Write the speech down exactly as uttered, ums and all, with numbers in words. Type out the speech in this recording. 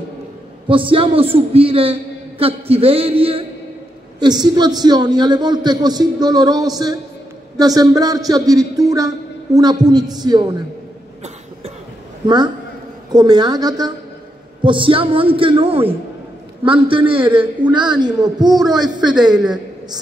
Possiamo subire cattiverie e situazioni alle volte così dolorose da sembrarci addirittura una punizione. Ma, come Agata, possiamo anche noi mantenere un animo puro e fedele.